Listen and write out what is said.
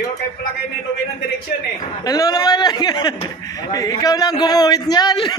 Kay pala kayo ni Louie ng direksyon eh. Ano naman? Ikaw na ang gumuhit niyan.